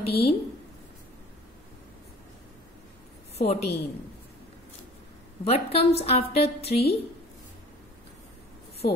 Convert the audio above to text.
13, 14. What comes after 3? 4.